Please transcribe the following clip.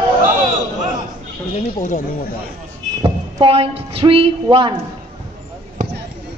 Point 3-1.